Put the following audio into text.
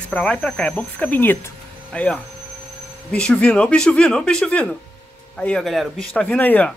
Pra lá e pra cá. É bom que fica bonito. Aí, ó. O bicho vindo, ó o bicho vindo, ó o bicho vindo. Aí, ó, galera. O bicho tá vindo aí, ó.